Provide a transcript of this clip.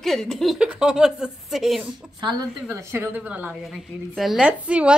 Look at it, they look almost the same. سالن تے پتہ، شکل تے پتہ لگ جانا کیہڑی۔ So let's see what.